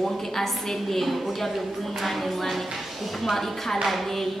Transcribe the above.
Wonke aseleyo okuyabe kukuncane ncane kuphuma ikhala leyi.